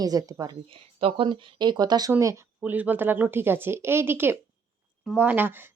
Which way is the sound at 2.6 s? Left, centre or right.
Right.